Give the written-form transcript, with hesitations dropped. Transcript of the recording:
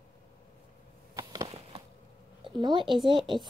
No, it isn't. It's